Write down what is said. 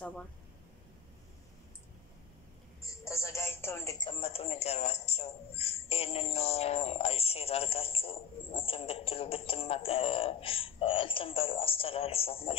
طبعا. ተዘጋጅተው እንዲቀመጡ ንገሯቸው። ይህንን ነው share አድርጋችሁ እንትን ብትሉ እንትን በሉ አስተላልፉ።